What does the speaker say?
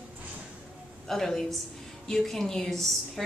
Other leaves. You can use hair.